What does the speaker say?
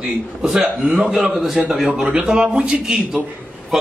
Ti. O sea, no quiero que te sientas viejo, pero yo estaba muy chiquito.